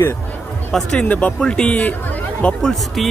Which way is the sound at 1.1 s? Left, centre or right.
Centre.